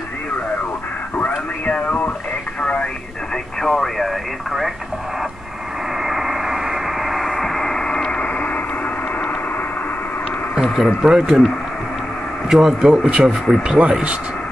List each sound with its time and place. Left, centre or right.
1.7 s speech: left
3.6 s speech: centre
6.0 s a sound: centre; by 8.5 s left
10.5 s speech: centre
12.4 s speech: centre